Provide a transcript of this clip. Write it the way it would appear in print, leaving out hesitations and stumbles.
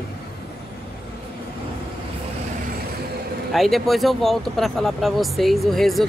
Aí depois eu volto para falar para vocês o resultado.